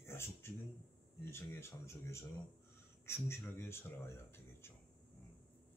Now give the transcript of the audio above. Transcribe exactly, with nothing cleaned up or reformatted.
계속적인 인생의 삶 속에서 충실하게 살아가야 되겠죠. 음.